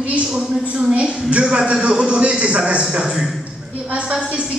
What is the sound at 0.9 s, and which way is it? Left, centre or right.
A man's voice, right.